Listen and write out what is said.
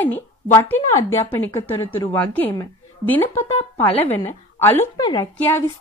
වටිනා අධ්‍යාපනික තොරතුරු වගේම දිනපතා පළවෙන අලුත්ම රැකියා.